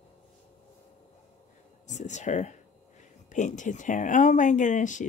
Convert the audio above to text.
This is her painted hair. Oh my goodness, she